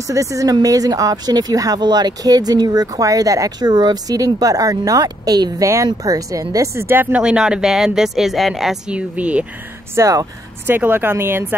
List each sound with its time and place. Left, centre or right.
0.0 s speech: right
7.2 s speech: centre
8.9 s speech: centre
9.9 s speech: right
10.7 s speech: right